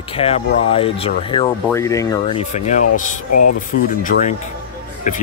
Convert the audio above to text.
Cab rides or hair braiding or anything else, all the food and drink. If you